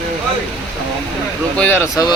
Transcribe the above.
रुको जरा सब.